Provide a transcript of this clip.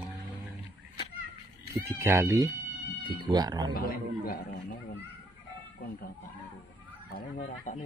Iki digali, diguwak rono. Paling gak rono kon ratakne rono. Paling ratakne.